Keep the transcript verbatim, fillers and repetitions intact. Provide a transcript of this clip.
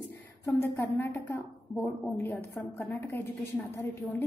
From the Karnataka board only, or from Karnataka Education Authority only.